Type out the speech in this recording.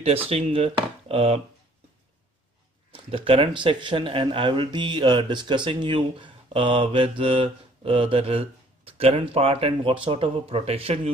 Testing the current section, and I will be discussing you with the current part and what sort of a protection you